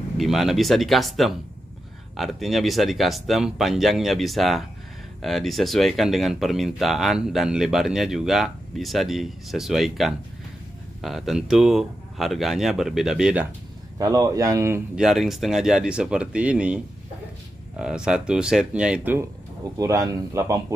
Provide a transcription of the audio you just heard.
Gimana bisa di custom? Artinya bisa di custom, panjangnya bisa disesuaikan dengan permintaan dan lebarnya juga bisa disesuaikan. Tentu harganya berbeda-beda. Kalau yang jaring setengah jadi seperti ini, satu setnya itu ukuran 80.